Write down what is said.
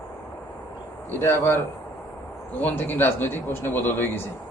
এটা আবার কখন থেকে রাজনৈতিক প্রশ্নে বদল হয়ে গেছে?